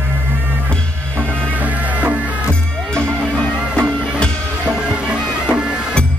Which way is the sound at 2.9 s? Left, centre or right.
Centre.